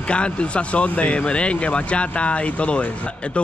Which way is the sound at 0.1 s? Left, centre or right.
Left.